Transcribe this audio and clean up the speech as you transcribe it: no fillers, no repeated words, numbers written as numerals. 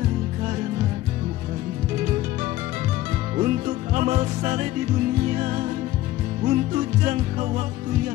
Karena Tuhan. Untuk amal saleh di dunia, untuk jangka waktu yang